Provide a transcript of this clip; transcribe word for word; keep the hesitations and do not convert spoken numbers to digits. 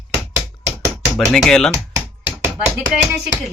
ಬದ್ನೆಕಾಯಿ ಎಲ್ಲ. ಬದ್ನಿಕಾಯಿನೇ ಸಿಕ್ಕಿಲ್ಲ.